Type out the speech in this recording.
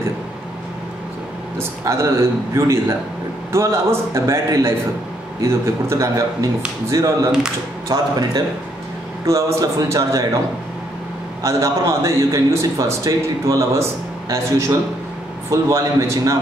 அதில் பியூட்டி இதில் 12 hours battery life இதுக்கு கொடுத்துருக்காங்க. நீங்கள் ஜீரோவில் சார்ஜ் பண்ணிவிட்டு 2 ஹவர்ஸில் ஃபுல் சார்ஜ் ஆகிடும். அதுக்கப்புறமா வந்து you can use it for straightly 12 hours as usual. Full volume வச்சிங்கன்னா.